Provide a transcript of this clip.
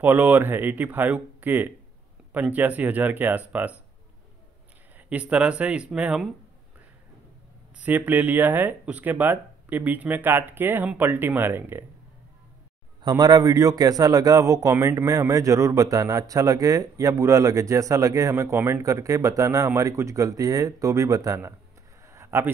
Follower है, 85K, 85,000 के आसपास। इस तरह से इसमें हम शेप ले लिया है। उसके बाद ये बीच में काट के हम पलटी मारेंगे। हमारा वीडियो कैसा लगा वो कमेंट में हमें ज़रूर बताना। अच्छा लगे या बुरा लगे, जैसा लगे हमें कमेंट करके बताना। हमारी कुछ गलती है तो भी बताना। आप।